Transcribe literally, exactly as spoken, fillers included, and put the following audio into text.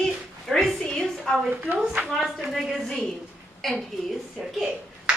Receives our Toastmaster magazine, and he is Sergey.